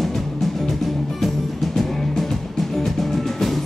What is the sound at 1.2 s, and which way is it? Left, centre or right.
Music, centre.